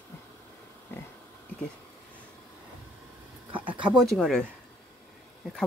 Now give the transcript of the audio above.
이렇게 갑오징어를.